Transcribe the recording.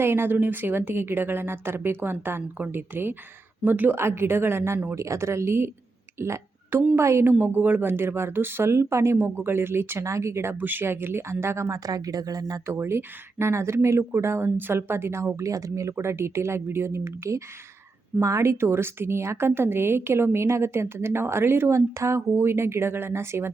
ಏನಾದರೂ ನೀವು ಸೇವಂತಿಗೆ ಗಿಡಗಳನ್ನು ತರಬೇಕು ಅಂತ ಅಂದ್ಕೊಂಡಿದ್ರೆ ಮೊದಲು ಆ ಗಿಡಗಳನ್ನು ನೋಡಿ, ಅದರಲ್ಲಿ ತುಂಬ ಏನು ಮೊಗ್ಗುಗಳು ಬಂದಿರಬಾರ್ದು, ಸ್ವಲ್ಪನೇ ಮೊಗ್ಗುಗಳಿರಲಿ, ಚೆನ್ನಾಗಿ ಗಿಡ ಬುಷಿಯಾಗಿರಲಿ ಅಂದಾಗ ಮಾತ್ರ ಆ ಗಿಡಗಳನ್ನು ತಗೊಳ್ಳಿ. ನಾನು ಅದ್ರ ಮೇಲೂ ಕೂಡ ಒಂದು ಸ್ವಲ್ಪ ದಿನ ಹೋಗಲಿ, ಅದ್ರ ಮೇಲೂ ಕೂಡ ಡೀಟೇಲಾಗಿ ವಿಡಿಯೋ ನಿಮಗೆ ಮಾಡಿ ತೋರಿಸ್ತೀನಿ. ಯಾಕಂತಂದರೆ ಕೆಲವೊಮ್ಮೆ ಏನಾಗುತ್ತೆ ಅಂತಂದರೆ ನಾವು ಅರಳಿರುವಂಥ ಹೂವಿನ ಗಿಡಗಳನ್ನು ಸೇವಂತಿಗೆ.